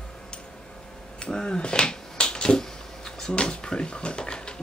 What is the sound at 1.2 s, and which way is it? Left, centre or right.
Finger snapping, left.